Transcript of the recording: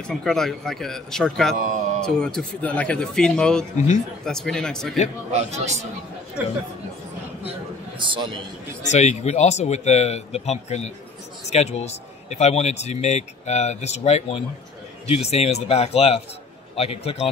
Some kind of like a shortcut to like the feed mode. That's really nice. Okay. Yep. Justin. Sunny. So you would also, with the Pumpkin schedules, if I wanted to make this right one do the same as the back left, I could click on